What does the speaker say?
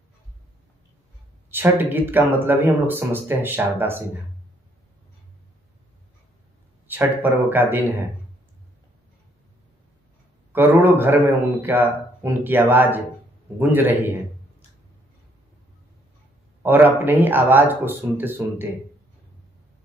छठ गीत का मतलब ही हम लोग समझते हैं शारदा सिन्हा। छठ पर्व का दिन है, करोड़ों घर में उनकी आवाज़ गूंज रही है और अपने ही आवाज़ को सुनते सुनते।